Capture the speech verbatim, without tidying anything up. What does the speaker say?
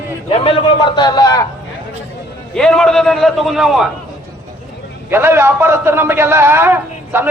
M L ಗಳು ಬರ್ತಾ ಇಲ್ಲ. ಏನ್ ಮಾಡೋದು ಅದನ್ನೆಲ್ಲ ತಗೊಂಡ್ ನಾವು? ಎಲ್ಲ ವ್ಯಾಪಾರಸ್ಥರು ನಮಗೆಲ್ಲ ಸಣ್ಣ.